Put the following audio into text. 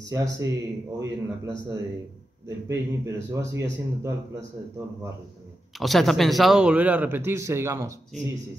Se hace hoy en la plaza del Peñi, pero se va a seguir haciendo en todas las plazas de todos los barrios también. O sea, está pensado volver a repetirse, digamos. Sí.